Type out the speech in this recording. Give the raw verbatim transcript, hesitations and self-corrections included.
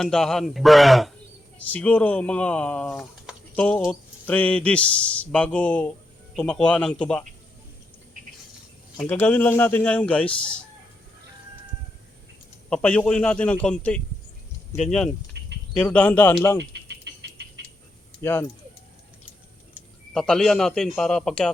Dahan. Bruh. Siguro mga two o three days bago tumakuha ng tuba. Ang gagawin lang natin ngayon guys, papayukuin natin ng konti. Ganyan. Pero dahan-dahan lang. Yan. Tatalian natin para pagka